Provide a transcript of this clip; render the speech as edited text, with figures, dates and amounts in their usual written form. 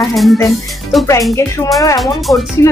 হ্যান ত্যান। তো প্র্যাঙ্কের সময়ও এমন করছিল।